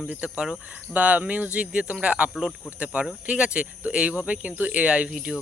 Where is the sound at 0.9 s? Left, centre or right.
Right.